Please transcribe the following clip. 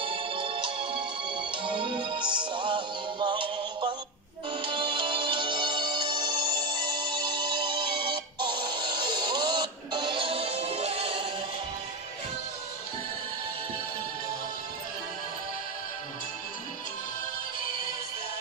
Sa ibang.